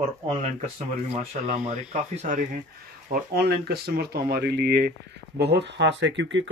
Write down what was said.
और online customer भी माशाल्लाह हमारे काफ़ी सारे हैं। और ऑनलाइन कस्टमर तो हमारे लिए बहुत ख़ास है, क्योंकि।